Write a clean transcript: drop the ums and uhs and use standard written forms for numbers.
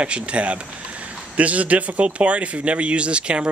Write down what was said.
Tab. This is a difficult part if you've never used this camera.